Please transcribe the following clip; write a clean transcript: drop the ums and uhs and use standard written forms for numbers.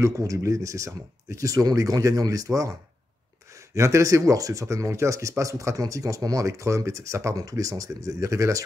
Le cours du blé, nécessairement. Et qui seront les grands gagnants de l'histoire? Et intéressez-vous, alors c'est certainement le cas, à ce qui se passe outre-Atlantique en ce moment avec Trump, et ça part dans tous les sens, les révélations.